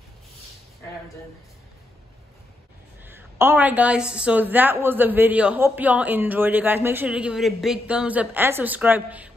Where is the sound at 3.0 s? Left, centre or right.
Centre.